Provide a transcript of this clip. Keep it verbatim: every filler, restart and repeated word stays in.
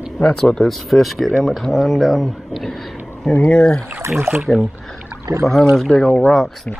That's what those fish get in behind down in here. They freaking get behind those big old rocks and